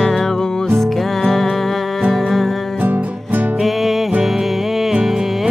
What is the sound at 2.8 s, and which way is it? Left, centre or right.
Music, right.